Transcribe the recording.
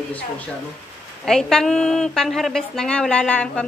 Po siya, no? Ay, pang harvest na nga, wala lang.